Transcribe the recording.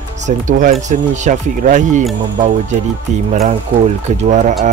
Sentuhan seni Syafiq Rahim membawa JDT merangkul kejuaraan.